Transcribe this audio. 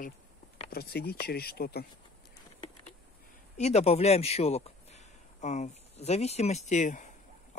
Процедить через что-то. И добавляем щелок. В зависимости